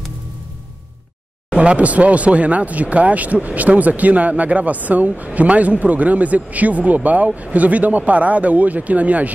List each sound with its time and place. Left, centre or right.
1.5 s speech: right